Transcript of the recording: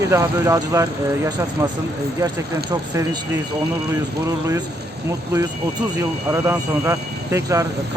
Bir daha böyle acılar yaşatmasın. Gerçekten çok sevinçliyiz, onurluyuz, gururluyuz, mutluyuz. 30 yıl aradan sonra tekrar.